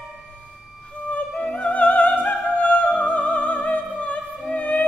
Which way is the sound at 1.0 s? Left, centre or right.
Left.